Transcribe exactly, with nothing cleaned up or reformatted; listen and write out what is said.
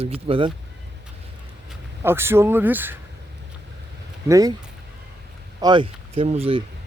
Gitmeden. Aksiyonlu bir ney? Ay, Temmuz ayı.